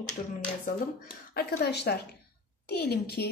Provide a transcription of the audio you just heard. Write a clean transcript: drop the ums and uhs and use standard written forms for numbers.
Durumunu yazalım. Arkadaşlar diyelim ki